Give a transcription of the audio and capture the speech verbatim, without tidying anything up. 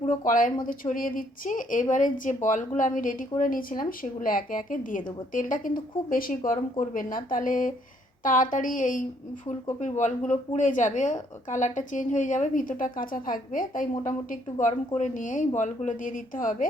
পুরো কড়াইয়ের মধ্যে ছড়িয়ে দিচ্ছি। এবারে যে বলগুলো আমি রেডি করে নিয়েছিলাম সেগুলো একে একে দিয়ে দেবো। তেলটা কিন্তু খুব বেশি গরম করবেন না, তাহলে তাড়াতাড়ি এই ফুলকপির বলগুলো পুড়ে যাবে, কালারটা চেঞ্জ হয়ে যাবে, ভিতরটা কাঁচা থাকবে। তাই মোটামুটি একটু গরম করে নিয়ে এই বলগুলো দিয়ে দিতে হবে।